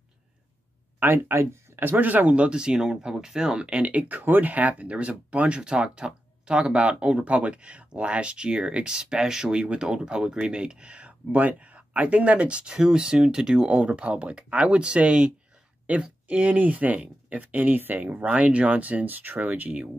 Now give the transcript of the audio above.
I as much as I would love to see an Old Republic film, and it could happen, there was a bunch of talk about Old Republic last year, especially with the Old Republic remake, but I think that it's too soon to do Old Republic. I would say, if anything, Rian Johnson's trilogy.